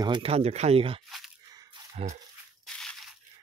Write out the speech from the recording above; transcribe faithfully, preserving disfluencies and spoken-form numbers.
喜欢看就看一看，嗯。